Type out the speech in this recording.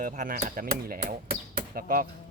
พานาอาจจะไม่มีแล้ว แล้วก็